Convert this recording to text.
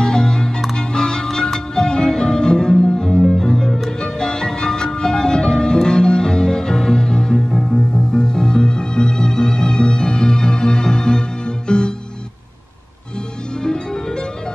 (no speech)